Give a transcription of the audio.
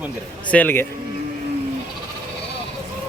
ಸೇಲ್ಗೆ.